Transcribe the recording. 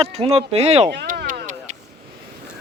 Thuv no pem yom.